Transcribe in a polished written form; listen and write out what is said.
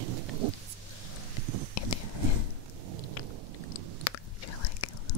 In your hair. Would you like a little?